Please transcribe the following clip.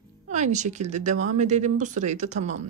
Aynı şekilde devam edelim. Bu sırayı da tamamlayalım.